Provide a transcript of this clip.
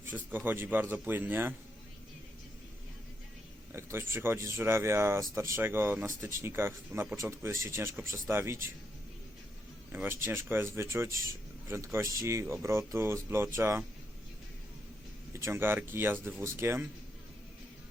Wszystko chodzi bardzo płynnie. Jak ktoś przychodzi z żurawia starszego na stycznikach, to na początku jest się ciężko przestawić, ponieważ ciężko jest wyczuć prędkości, obrotu, zblocza, wyciągarki, jazdy wózkiem.